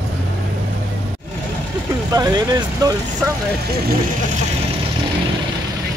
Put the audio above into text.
Da hinten ist noch Summer.